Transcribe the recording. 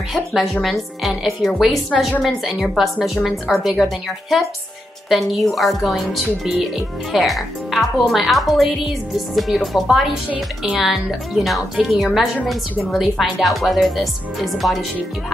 Hip measurements, and if your waist measurements and your bust measurements are bigger than your hips, then you are going to be a pear. My apple ladies, this is a beautiful body shape, and you know, taking your measurements, you can really find out whether this is a body shape you have.